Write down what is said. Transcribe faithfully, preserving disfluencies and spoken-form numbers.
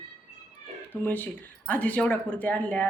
तू म्हणशील आधीच एवढ्या कुर्त्या आणल्या.